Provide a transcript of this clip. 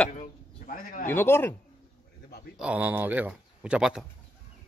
Y no corren. No, no, no, qué va. Mucha pasta.